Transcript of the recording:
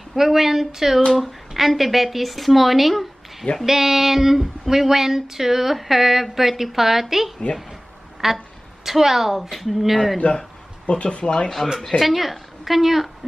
We went to Auntie Betty's this morning. Yep. Then we went to her birthday party. Yep. At 12 noon. At Butterfly and Pig. Can you?